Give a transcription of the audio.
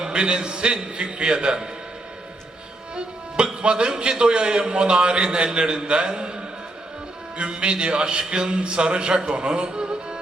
Bilinsin Fikriye'den. Bıkmadım ki doyayım o narin ellerinden. Ümmidi aşkın saracak onu.